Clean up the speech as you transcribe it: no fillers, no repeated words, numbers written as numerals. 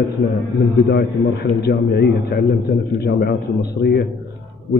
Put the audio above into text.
من بداية المرحلة الجامعية تعلمت أنا في الجامعات المصرية.